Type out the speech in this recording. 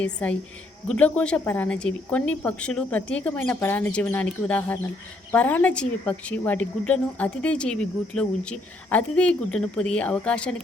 చేస్తాయి. గుడ్లకోశ పరాన్నజీవి. కొన్ని పక్షులు ప్రత్యేకమైన పరాన్నజీవనానికి ఉదాహరణలు. పరాన్నజీవి పక్షి వాటి గుడ్లను అతిథేయ జీవి గూటిలో ఉంచి అతిథేయ గుడ్లను పొదిగే అవకాశాన్ని.